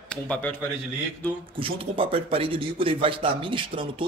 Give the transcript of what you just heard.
Com papel de parede líquido. Junto com o papel de parede líquido, ele vai estar ministrando todo.